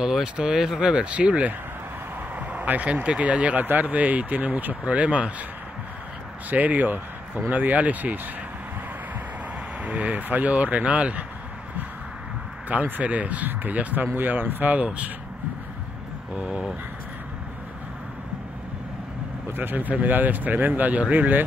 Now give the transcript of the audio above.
Todo esto es reversible. Hay gente que ya llega tarde y tiene muchos problemas serios, como una diálisis, fallo renal, cánceres que ya están muy avanzados o otras enfermedades tremendas y horribles.